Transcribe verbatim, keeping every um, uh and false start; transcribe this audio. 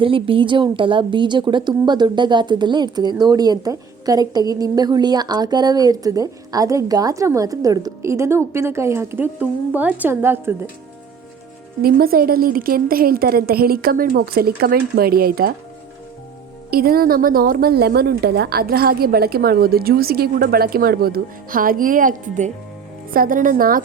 ಇದರಲ್ಲಿ ಬೀಜ ಉಂಟಲ್ಲ, ಬೀಜ ಕೂಡ ತುಂಬ ದೊಡ್ಡ ಗಾತ್ರದಲ್ಲೇ ಇರ್ತದೆ ನೋಡಿ ಅಂತೆ. ಕರೆಕ್ಟಾಗಿ ನಿಂಬೆ ಹುಳಿಯ ಆಕಾರವೇ ಇರ್ತದೆ, ಆದರೆ ಗಾತ್ರ ಮಾತ್ರ ದೊಡ್ಡದು. ಇದನ್ನು ಉಪ್ಪಿನಕಾಯಿ ಹಾಕಿದರೆ ತುಂಬ ಚೆಂದ ಆಗ್ತದೆ. ನಿಮ್ಮ ಸೈಡಲ್ಲಿ ಇದಕ್ಕೆ ಎಂತ ಹೇಳ್ತಾರೆ ಅಂತ ಹೇಳಿ ಕಮೆಂಟ್ ಬಾಕ್ಸಲ್ಲಿ ಕಮೆಂಟ್ ಮಾಡಿ ಆಯಿತಾ. ಇದನ್ನು ನಮ್ಮ ನಾರ್ಮಲ್ ಲೆಮನ್ ಉಂಟಲ್ಲ, ಅದರ ಹಾಗೆ ಬಳಕೆ ಮಾಡ್ಬೋದು, ಜ್ಯೂಸಿಗೆ ಕೂಡ ಬಳಕೆ ಮಾಡ್ಬೋದು, ಹಾಗೆಯೇ ಆಗ್ತದೆ. ಸಾಧಾರಣ ನಾಲ್ಕು.